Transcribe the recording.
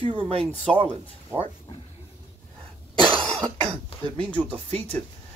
You remain silent, right? It means you're defeated.